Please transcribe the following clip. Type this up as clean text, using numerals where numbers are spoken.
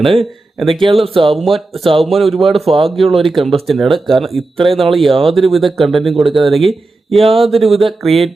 എന്തൊക്കെയാണ് സാബുമോൻ ഒരുപാട് ഭാഗ്യമുള്ള ഒരു കണ്ടസ്റ്റന്റാണ്. കാരണം ഇത്രയും നാൾ യാതൊരുവിധ കണ്ടന്റും കൊടുക്കാതെ അല്ലെങ്കിൽ യാതൊരുവിധ